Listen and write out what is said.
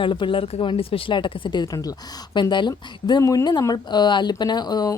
പിള്ളേർക്കൊക്കെ വേണ്ടി സ്പെഷ്യലായിട്ടൊക്കെ സെറ്റ് ചെയ്തിട്ടുണ്ടല്ലോ. അപ്പോൾ എന്തായാലും ഇതിന് മുന്നേ നമ്മൾ അല്ലിപ്പനെ.